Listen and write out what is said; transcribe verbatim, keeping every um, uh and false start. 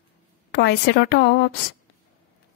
Triceratops.